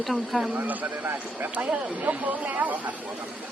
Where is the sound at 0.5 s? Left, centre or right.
Right.